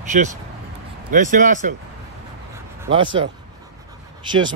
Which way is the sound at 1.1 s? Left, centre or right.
Right.